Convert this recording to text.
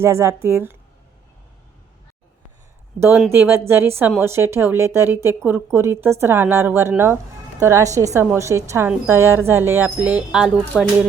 जातील. 2 दिवस जरी समोसे ठेवले तरी ते कुरकुरीतच राहणार वरनं. तर असे समोसे छान तयार झाले आपले आलू पनीर.